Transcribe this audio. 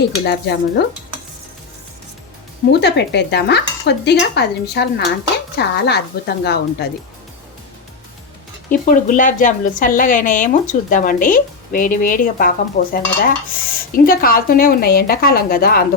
ఈ గులాబ్ జాములు మూత పెట్టేద్దామా? కొద్దిగా 10 నిమిషాలు నానితే చాలా అద్భుతంగా ఉంటుంది. ఇప్పుడు గులాబ్ జాములు చల్లగైనా ఏమో చూద్దామండి. వేడి వేడిగా పాకం పోసాం కదా, ఇంకా కాలుతూనే ఉన్నాయి, ఎండాకాలం కదా.